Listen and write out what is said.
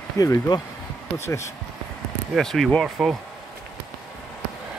Here we go. What's this? Yes, a wee waterfall.